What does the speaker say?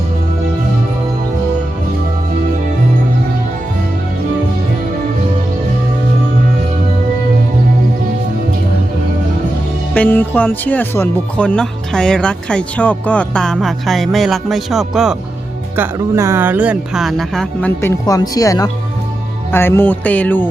เป็นความเชื่อส่วนบุคคลเนาะใครรักใครชอบก็ตามค่ะใครไม่รักไม่ชอบก็ กรุณาเลื่อนผ่านนะคะ มันเป็นความเชื่อเนาะ อะไรมูเตลู